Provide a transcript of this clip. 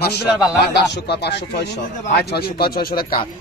500 কয় 500 600 আয় 600 কয় 600 টাকা।